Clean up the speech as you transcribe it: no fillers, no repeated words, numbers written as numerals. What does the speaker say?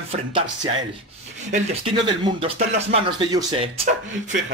Enfrentarse a él. El destino del mundo está en las manos de Yuse. Fíjate.